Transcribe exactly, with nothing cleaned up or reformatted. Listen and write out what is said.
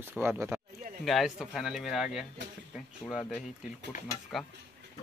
उसके बाद बता। गाइस तो फाइनली मेरा आ गया, देख सकते हैं चूड़ा दही तिलकुट मस्का।